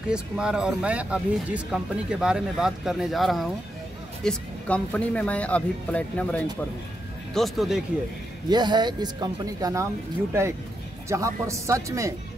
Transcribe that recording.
मुकेश कुमार और मैं अभी जिस कंपनी के बारे में बात करने जा रहा हूं, इस कंपनी में मैं अभी प्लेटिनम रैंक पर हूं। दोस्तों देखिए, यह है इस कंपनी का नाम यूटेक, जहां पर सच में